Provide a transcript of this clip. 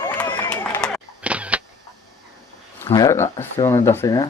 Yeah, that's still on the dotted now.